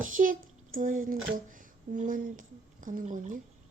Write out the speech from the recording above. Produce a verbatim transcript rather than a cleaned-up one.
식 보여주는 거 못 가는 거 아니야?